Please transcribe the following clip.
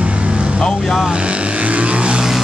Oh ja.